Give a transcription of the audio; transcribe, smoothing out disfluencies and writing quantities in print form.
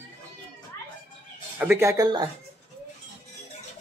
अबे क्या कर रहा है?